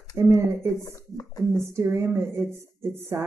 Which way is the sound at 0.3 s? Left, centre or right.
Right.